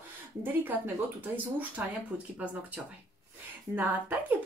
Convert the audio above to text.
delikatnego tutaj złuszczania płytki paznokciowej. Na takie